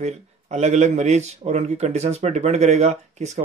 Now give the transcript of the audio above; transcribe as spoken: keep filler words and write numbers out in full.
फिर अलग अलग मरीज और उनकी कंडीशंस पर डिपेंड करेगा कि इसका।